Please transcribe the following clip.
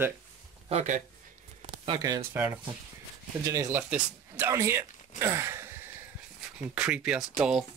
Okay. Okay, that's fair enough then. The Jenny's left this down here. Fucking creepy ass doll.